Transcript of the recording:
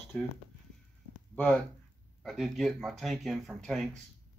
too. But I did get my tank in from Tankz.